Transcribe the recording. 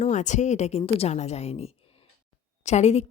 আছে এটা কিন্তু জানা যায়নি। চারিদিক।